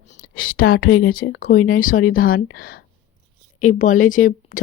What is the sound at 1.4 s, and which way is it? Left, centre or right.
Speech, left.